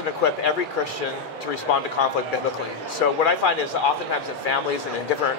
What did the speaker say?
And equip every Christian to respond to conflict biblically. So what I find is oftentimes in families and in different